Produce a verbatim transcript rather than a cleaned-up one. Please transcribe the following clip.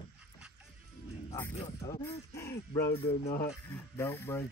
I feel it. Oh. Bro, do not, don't break.